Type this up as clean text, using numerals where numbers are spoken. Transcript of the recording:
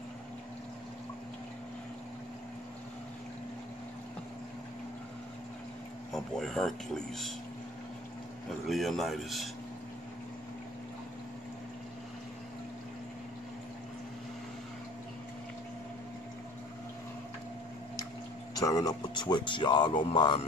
My boy Hercules and Leonidas. Tearing up a Twix, y'all don't mind me.